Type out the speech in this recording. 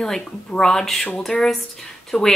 Like broad shoulders to